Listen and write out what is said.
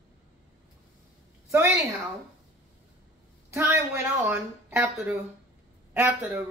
So anyhow, time went on after the